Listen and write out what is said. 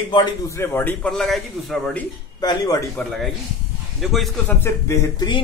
एक बॉडी दूसरे बॉडी पर लगाएगी, दूसरा बॉडी पहली बॉडी पर लगाएगी। देखो इसको सबसे बेहतरीन।